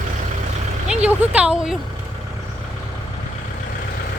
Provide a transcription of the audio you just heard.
ยังอยู่คือเก่าอยู่.